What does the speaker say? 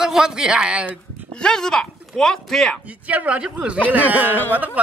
火腿啊！认识吧？火腿。你接不上就不水了，我的火。